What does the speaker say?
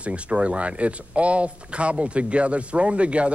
Storyline. It's all cobbled together, thrown together.